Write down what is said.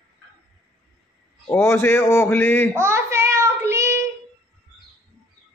ओ से ओखली। ओ से ओखली।